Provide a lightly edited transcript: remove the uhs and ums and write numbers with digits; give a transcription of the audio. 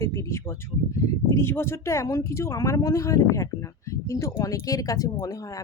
30 বছর। 30 বছরটা এমন কিছু আমার মনে হয় না ফ্যাক্ট না, কিন্তু অনেকের কাছে মনে হয়।